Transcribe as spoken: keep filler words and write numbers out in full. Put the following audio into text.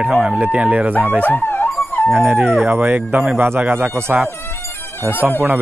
ठाउँ हामीले त्यहाँ लिएर जाँदैछौँ। यहाँनिर अब एकदमै बाजागाजाको साथ सम्पूर्ण।